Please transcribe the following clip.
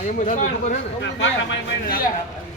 એમ જ ખબર હે ને.